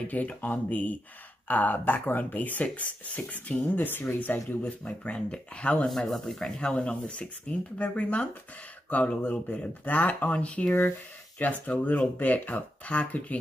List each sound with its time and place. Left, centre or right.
0.0 s speech: left
5.9 s speech: centre
6.4 s speech: centre